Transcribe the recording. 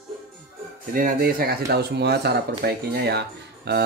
Jadi nanti saya kasih tahu semua cara perbaikinya ya.